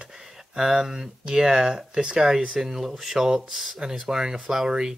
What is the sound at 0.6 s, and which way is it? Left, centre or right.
Speech, centre.